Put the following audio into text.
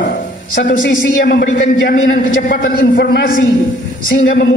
Satu sisi ia memberikan jaminan kecepatan informasi sehingga.